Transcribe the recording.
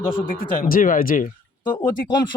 দর্শক দেখতে চাই। জি ভাই, জি। তো অতি কম।